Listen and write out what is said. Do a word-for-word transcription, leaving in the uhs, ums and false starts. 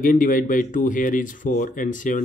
Again divide by two, here is four and seven.